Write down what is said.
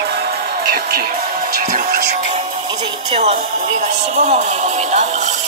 객기 제대로 부려줄게. 이제 이태원 우리가 씹어먹는 겁니다.